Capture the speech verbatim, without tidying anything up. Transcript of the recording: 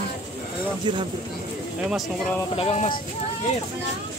Anjir hampir. Ayo Mas, ngobrol sama pedagang Mas.